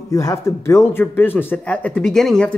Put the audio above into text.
You have to build your business. At the beginning, you have to